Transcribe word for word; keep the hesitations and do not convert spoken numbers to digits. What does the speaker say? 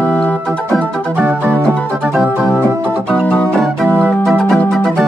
(no speech)